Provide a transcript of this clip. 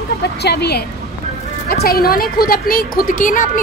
का बच्चा भी है। अच्छा, इन्होंने खुद की ना अपनी।